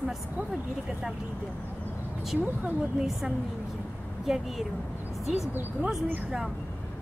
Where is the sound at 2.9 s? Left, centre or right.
Centre.